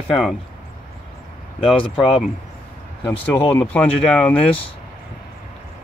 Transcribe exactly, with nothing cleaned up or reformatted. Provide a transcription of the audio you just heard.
Found. That was the problem. I'm still holding the plunger down on this.